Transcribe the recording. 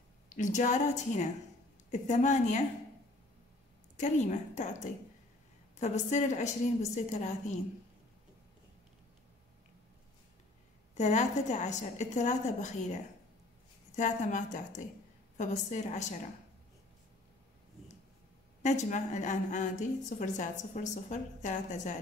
الجارات هنا الثمانية كريمة تعطي، فبتصير 20 بتصير 30. 13، الثلاثة بخيلة، الثلاثة ما تعطي، فبتصير 10. نجمع الآن عادي، 0 زائد 0 0، 3 زائد.